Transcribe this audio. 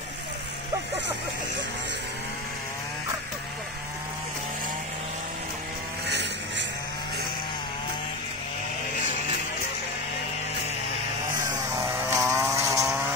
(no speech)